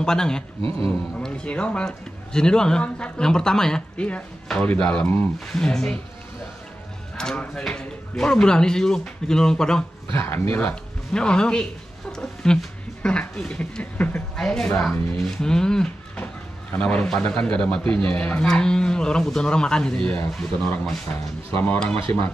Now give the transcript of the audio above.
Padang ya? Emang di sini doang, Pak. Di sini doang ya? Yang pertama ya? Iya. Kalau di dalam. Kok lu berani sih lu bikin warung Padang? Berani lah. Ya, maksudnya. Laki. Berani. Karena warung Padang kan gak ada matinya. Orang butuh orang makan gitu ya? Iya, kebutuhan orang makan. Selama orang masih makan.